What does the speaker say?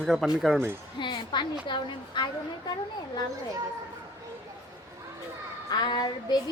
পানির কারণে? হ্যাঁ, পানির কারণে, আয়রনের কারণে লাল হয়ে গেছে। আর বেবি।